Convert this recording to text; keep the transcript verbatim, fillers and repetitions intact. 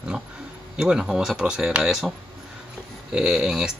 ¿no? Y bueno, vamos a proceder a eso. Eh, en este